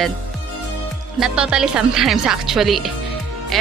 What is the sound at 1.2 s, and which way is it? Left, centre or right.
Speech, centre.